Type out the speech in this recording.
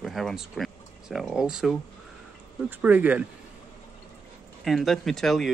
We have on screen. So also looks pretty good. And let me tell you